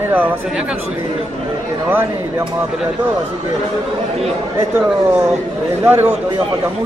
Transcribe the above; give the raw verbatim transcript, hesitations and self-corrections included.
Va a ser difícil que, que nos gane y le vamos a pelear todo, así que esto es largo, todavía falta mucho.